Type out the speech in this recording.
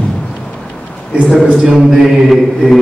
Esta cuestión de